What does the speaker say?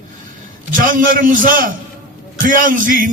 Canlarımıza kıyan zihin.